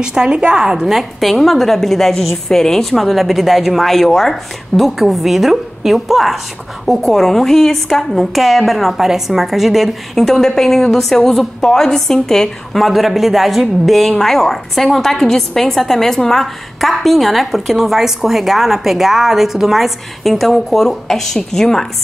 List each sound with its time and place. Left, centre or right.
0.0 s a woman's voice: centre